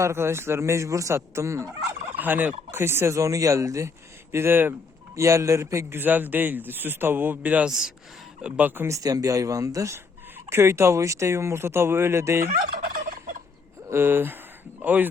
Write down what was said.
Arkadaşlar mecbur sattım. Hani kış sezonu geldi. Bir de yerleri pek güzel değildi. Süs tavuğu biraz bakım isteyen bir hayvandır. Köy tavuğu işte yumurta tavuğu öyle değil. O yüzden.